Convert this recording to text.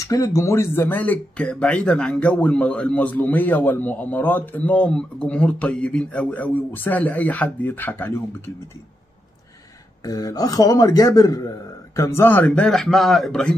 مشكلة جمهور الزمالك بعيدا عن جو المظلومية والمؤامرات انهم جمهور طيبين قوي قوي، وسهل اي حد يضحك عليهم بكلمتين. الأخ عمر جابر كان ظهر امبارح مع إبراهيم.